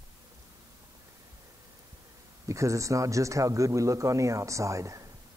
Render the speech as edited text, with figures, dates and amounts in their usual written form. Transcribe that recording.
Because it's not just how good we look on the outside.